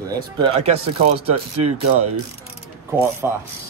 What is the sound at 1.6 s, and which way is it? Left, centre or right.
Speech, right.